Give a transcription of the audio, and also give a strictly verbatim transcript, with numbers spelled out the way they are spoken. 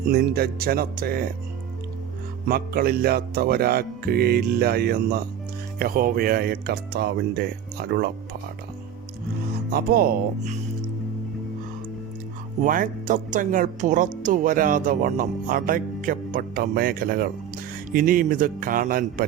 നിന്റെ ജനത്തെ മക്കളില്ലാത്തവരാക്കുകയില്ല എന്ന് യഹോവയായ കർത്താവിന്റെ അരുളപ്പാട്. അപ്പോൾ വാഗ്ദത്തങ്ങൾ പുറത്തു വരാതെ വണ്ണം അടയ്ക്കപ്പെട്ട മേഖലകൾ ഇനിയും ഇത് കാണാൻ.